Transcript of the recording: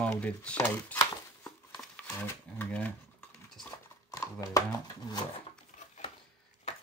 Molded shapes. So here we go. Just pull those out.